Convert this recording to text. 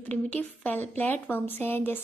Primitive flatworms हैं जैसे।